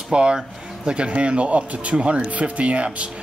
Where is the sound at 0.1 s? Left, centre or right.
Right.